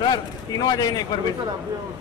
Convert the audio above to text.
Sir तीनों आ जाइए ना एक बार।